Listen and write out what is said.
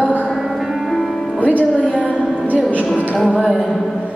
Увидела я девушку в трамвае.